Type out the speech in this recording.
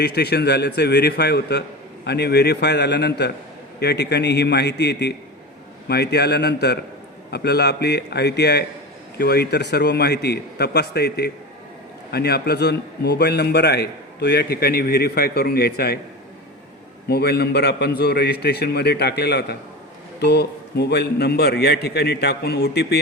Registration झाल्याचं verify होतं आणि व्हेरीफाय झाल्यानंतर या ठिकाणी ही माहिती येते. माहिती आल्यानंतर आपल्याला आपली ITI किंवा इतर सर्व माहिती तपासता येते आणि आपला जो मोबाईल नंबर आहे तो या ठिकाणी व्हेरीफाय करून घ्यायचा आहे. मोबाईल नंबर आपण जो रजिस्ट्रेशनमध्ये टाकलेला होता तो मोबाईल नंबर या ठिकाणी टाकून OTP.